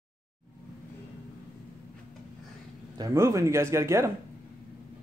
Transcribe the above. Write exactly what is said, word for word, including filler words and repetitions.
They're moving. You guys gotta get them.